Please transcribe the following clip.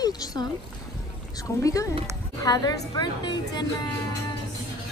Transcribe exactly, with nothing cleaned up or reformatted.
So it's gonna be good. Heather's birthday dinner.